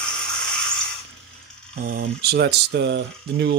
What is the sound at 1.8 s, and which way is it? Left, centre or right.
Speech, right.